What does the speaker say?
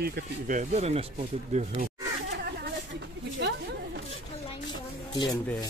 Ka tih ve ber a ni spotted deer ho. Lian ve.